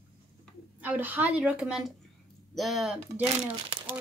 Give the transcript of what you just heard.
I would highly recommend the Dairy Milk.